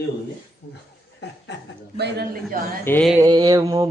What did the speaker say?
બૈરન લઈને જવાના. એ હું.